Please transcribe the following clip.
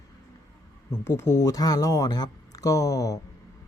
หลวงปู่ภูท่าล่อนะครับ ก็